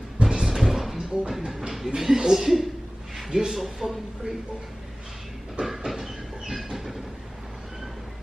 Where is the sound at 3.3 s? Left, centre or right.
Right.